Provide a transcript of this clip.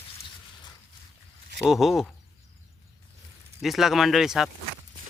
ओ हो, दिसला का मंडळी साप?